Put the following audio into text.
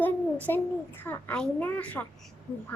อนหนูสนิทค่ะไอน่าค่ะหนู